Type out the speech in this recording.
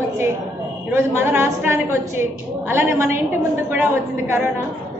వచ్చి ఈరోజు మన రాష్ట్రానికి వచ్చి అలానే మన ఇంటి ముందుకు కూడా వచ్చింది కరోనా.